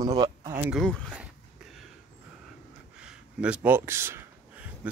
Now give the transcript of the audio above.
Another angle. In this box.